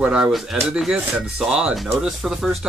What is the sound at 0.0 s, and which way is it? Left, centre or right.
Speech, right.